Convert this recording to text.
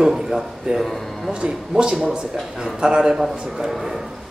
興味があって、もしもの世界、タラレバの世界で。